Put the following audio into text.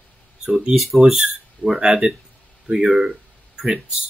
So these codes were added to your prints.